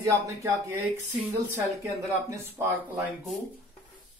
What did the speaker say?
आपने क्या किया, एक सिंगल सेल के अंदर आपने स्पार्क लाइन को।